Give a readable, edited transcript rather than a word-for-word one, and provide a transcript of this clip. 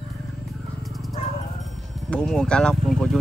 Bốn con cá lóc luôn cô chú.